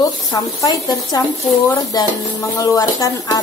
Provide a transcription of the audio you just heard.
Sampai tercampur dan mengeluarkan